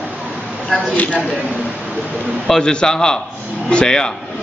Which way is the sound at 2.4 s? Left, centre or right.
Centre.